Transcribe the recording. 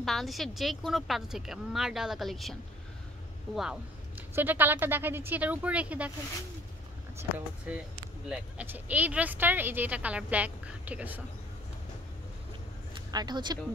বাংলাদেশের যে কোনো প্রান্ত থেকে মারডালা collection. Wow. So এটা কালারটা দেখাই দিচ্ছি, এটার উপর রেখে দেখাই দিই। আচ্ছা, এটা হচ্ছে ব্ল্যাক। আচ্ছা, এই ড্রেসটার এই যে এটা কালার ব্ল্যাক, ঠিক আছে। আর এটা হচ্ছে